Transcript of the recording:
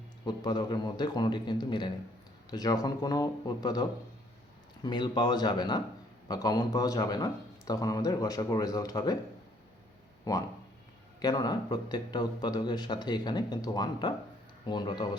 উৎপাদকের মধ্যে কোনোটি কিন্তু মিলেনি। তো যখন কোনো উৎপাদক মিল পাওয়া যাবে না বা কমন পাওয়া যাবে না, তখন আমাদের গসাগুর রেজাল্ট হবে 1, কেননা প্রত্যেকটা উৎপাদকের সাথে এখানে কিন্তু ওয়ানটা গুণরত অবস্থায়।